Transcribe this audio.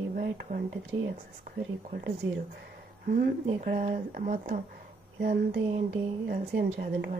By 23 x square equal to 0. ఇక్కడ మొత్తం ఇదంతా ఏంటి? ఎల్సిఎం చేద్దాం.